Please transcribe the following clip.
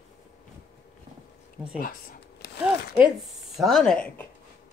Let me see. Awesome. It's Sonic.